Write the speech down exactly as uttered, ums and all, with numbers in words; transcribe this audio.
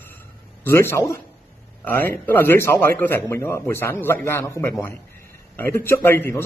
Dưới sáu thôi. Đấy, tức là dưới sáu và cái cơ thể của mình nó buổi sáng dậy ra nó không mệt mỏi. Đấy, tức trước đây thì nó.